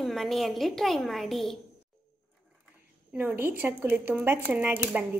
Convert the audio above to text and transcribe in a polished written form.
ಮನೆಯಲ್ಲಿ ಟ್ರೈ ಮಾಡಿ ನೋಡಿ. ಚಕ್ಕುಲಿ ತುಂಬ ಚೆನ್ನಾಗಿ ಬಂದಿದೆ.